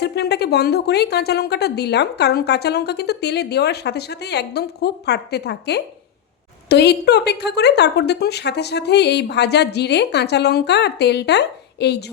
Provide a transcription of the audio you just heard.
ফ্লেমটাকে বন্ধ করেই কাঁচা লঙ্কাটা দিলাম, কারণ কাঁচা লঙ্কা কিন্তু তেলে দেওয়ার সাথে সাথেই একদম খুব ফাটতে থাকে। তো একটু অপেক্ষা করে তারপর দেখুন সাথে সাথেই এই ভাজা জিরে, কাঁচা লঙ্কা আর তেলটা এই